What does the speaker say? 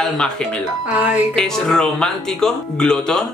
Alma gemela. Ay, qué Es romántico, glotón.